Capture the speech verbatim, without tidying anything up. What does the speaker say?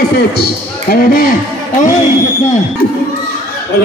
Ayan na. Oy! Na.